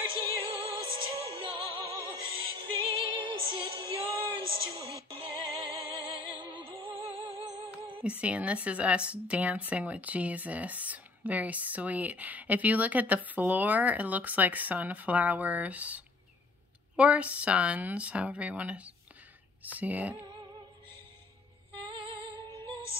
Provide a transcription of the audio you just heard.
Used to know things it yearns to remember. You see, and this is us dancing with Jesus. Very sweet. If you look at the floor, it looks like sunflowers or suns, however you want to see it.